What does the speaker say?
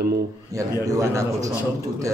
Jak była na początku,